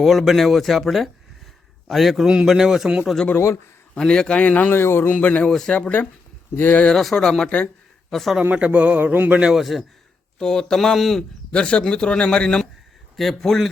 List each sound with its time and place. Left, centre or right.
0.0 s speech: centre
2.2 s a man's voice: centre
3.3 s a man's voice: left
3.9 s speech: centre
4.7 s a man's voice: left
5.1 s speech: left
5.5 s speech: centre
5.7 s speech: left
6.9 s speech: centre
8.5 s a man's voice: right
9.4 s speech: centre
10.3 s speech: centre
11.5 s speech: left
13.1 s speech: centre